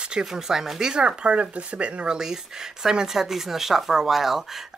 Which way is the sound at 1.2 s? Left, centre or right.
Right.